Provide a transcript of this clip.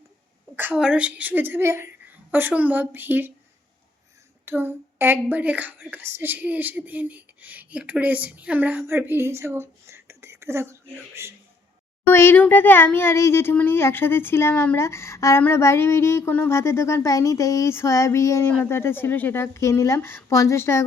খাওয়ারও শেষ হয়ে যাবে আর অসম্ভব ভিড়। তো একবারে খাওয়ার কাজটা সেরে এসে দিয়ে একটু রেস্ট নিয়ে আমরা আবার বেরিয়ে যাব। তো দেখতে থাকো তোমরা অবশ্যই। তো এই রুমটাতে আমি আর এই জেঠুমনি একসাথে ছিলাম আমরা। আর আমরা বাইরে বেরিয়ে কোনো ভাতের দোকান পাইনি, তাই এই সয়া বিরিয়ানির মতো একটা ছিল, সেটা খেয়ে নিলাম 50 টাকা।